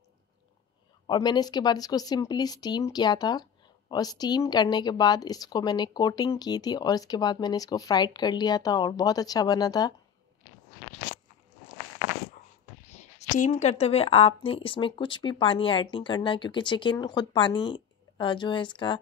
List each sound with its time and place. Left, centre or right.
1.0 s a woman's voice: centre
12.9 s a woman's voice: left